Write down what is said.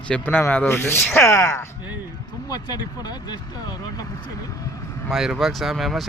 చెప్పినా ఏదో ఒకటి. తుమ్ము వచ్చాడు ఇప్పుడు జస్ట్ రోడ్లో కూర్చొని. మా ఇరుపాక స్వామి ఏమో.